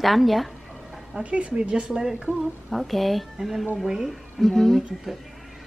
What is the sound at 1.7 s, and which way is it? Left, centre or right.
Speech, centre.